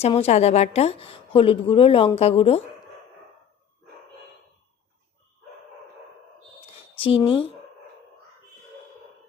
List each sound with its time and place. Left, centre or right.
0.0 s a woman's voice: left
7.0 s a woman's voice: left